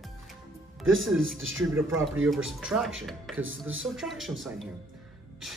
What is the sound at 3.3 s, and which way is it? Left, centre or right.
Speech, right.